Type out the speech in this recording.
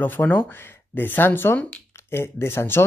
Micrófono de Samson.